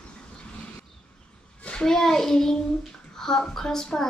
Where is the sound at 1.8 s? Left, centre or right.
Centre.